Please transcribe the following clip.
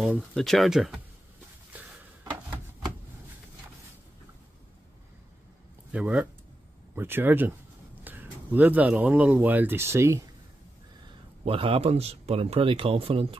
On the charger. There we are, we're charging. We'll leave that on a little while to see what happens, but I'm pretty confident.